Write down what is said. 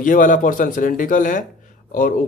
ये वाला portion cylindrical है और।